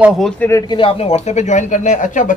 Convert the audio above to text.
Wholesale rate के लिए आपने व्हाट्सएप पे ज्वाइन करना है। अच्छा।